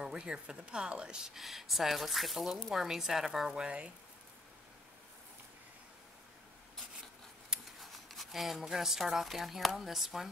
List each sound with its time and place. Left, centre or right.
0.0 s speech: centre
3.4 s speech: centre
7.8 s speech: centre